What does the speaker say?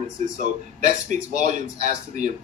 So that speaks volumes as to the